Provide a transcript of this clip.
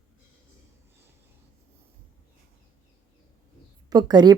இப்போ கறி.